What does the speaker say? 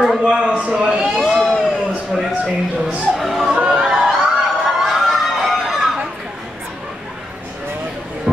For a while, so I we'll see how it goes, but it's Angels.